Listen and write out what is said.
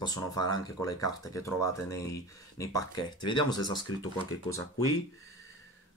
Possono fare anche con le carte che trovate nei pacchetti. Vediamo se sta scritto qualche cosa qui.